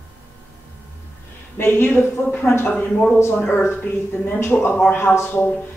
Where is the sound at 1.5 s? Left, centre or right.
Left.